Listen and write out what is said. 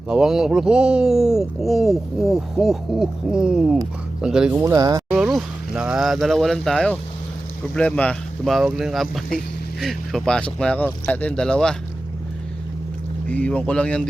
Lawang lapu-lapu. Tanggalin ko muna ha. Ano, nakadalawa lang tayo. Problema, tumawag na yung company. Papasok na ako. Atin, dalawa. Iiwan ko lang yan.